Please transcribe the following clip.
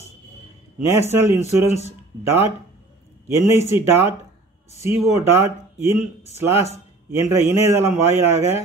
nationalinsurance.nic.co.in/ என்ற இணையதளம் வாயிலாக.